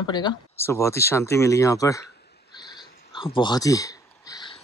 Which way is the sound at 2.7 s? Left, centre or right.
Centre.